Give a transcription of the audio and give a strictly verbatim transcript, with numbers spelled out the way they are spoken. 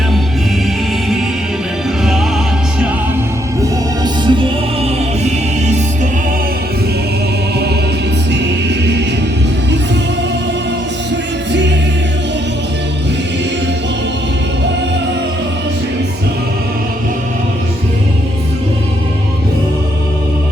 І ми, браття, у своїй сторонці. Душу й тіло ми положим за нашу свободу.